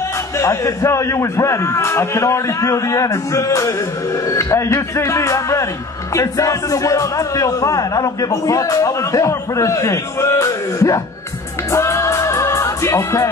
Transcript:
I can tell you was ready. I can already feel the energy. Hey, you see me, I'm ready. It's the end of the world, I feel fine. I don't give a fuck. I was born for this shit. Yeah. Okay.